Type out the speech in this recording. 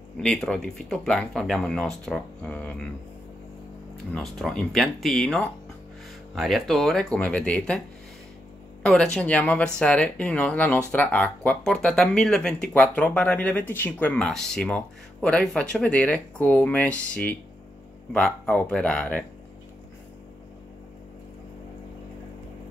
Litro di fitoplancton, abbiamo il nostro impiantino ariatore, come vedete. Ora ci andiamo a versare la nostra acqua portata a 1024-1025 massimo. Ora vi faccio vedere come si va a operare.